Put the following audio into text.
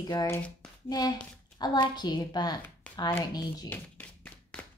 Go, meh, I like you, but I don't need you.